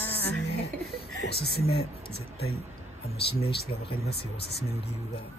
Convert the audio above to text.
おすすめ、絶対指名したらわかりますよ、おすすめの理由が。